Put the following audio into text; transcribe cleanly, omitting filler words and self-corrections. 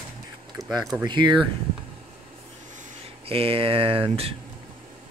Go back over here and